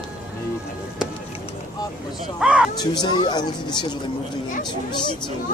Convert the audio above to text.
Tuesday, I looked at the schedule. They moved it into.